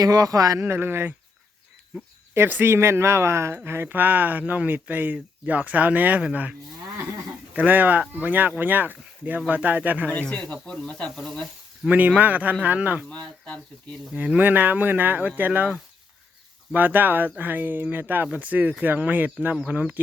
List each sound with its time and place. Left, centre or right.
0.0 s speech: right
0.7 s speech: right
2.3 s speech: right
10.2 s speech: centre
11.9 s speech: right
13.1 s speech: centre
14.1 s speech: centre
16.7 s speech: right